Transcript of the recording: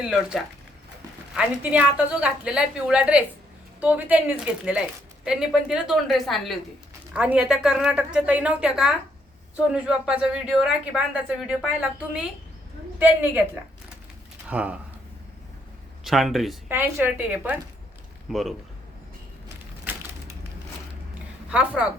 सिल्लोडच्या. आणि तिने आता जो घातलेला आहे पिवळा ड्रेस, तो बी त्यांनीच घेतलेला आहे. त्यांनी पण तिला दोन ड्रेस आणले होते. आणि आता कर्नाटकच्या ताई नव्हत्या का, सोनूज बाप्पाचा व्हिडिओ, राखी बांधाचा व्हिडिओ पाहिला का तुम्ही? त्यांनी घेतला. हा, छान ड्रेस आहे. पॅन्ट शर्ट आहे पण. बरोबर. हा फ्रॉक.